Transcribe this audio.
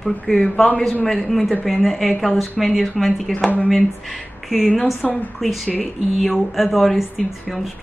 Porque vale mesmo muito a pena. É aquelas comédias românticas novamente que não são clichê e eu adoro esse tipo de filmes.